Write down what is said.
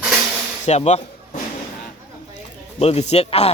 แซ่บบ่ เบิ่งสิเสียง